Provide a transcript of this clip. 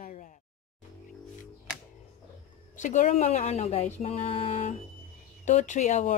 Ref. Siguro mga ano guys, mga 2-3 hours.